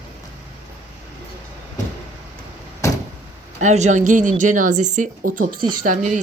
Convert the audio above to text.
Ercan G'nin cenazesi otopsi işlemleri